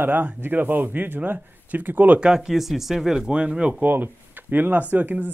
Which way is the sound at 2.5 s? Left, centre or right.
Centre.